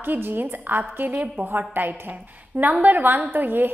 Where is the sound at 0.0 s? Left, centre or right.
Right.